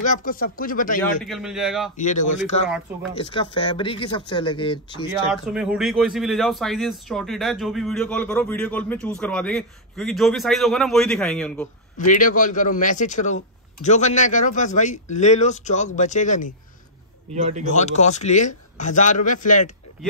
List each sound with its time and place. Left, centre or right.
0.0 s a man's voice: left
1.2 s a man's voice: centre
2.0 s a man's voice: left
5.3 s a man's voice: centre
12.1 s a man's voice: left
17.3 s speech: right
17.7 s a man's voice: left